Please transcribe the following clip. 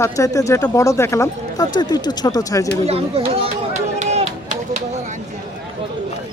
তার চাইতে যেটা বড় দেখালাম তার চাইতে একটু ছোট সাইজের এগুলো।